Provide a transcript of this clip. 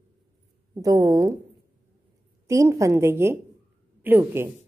2, 3 फंदे ये ब्लू के।